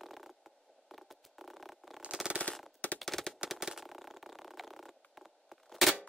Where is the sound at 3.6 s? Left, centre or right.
Centre.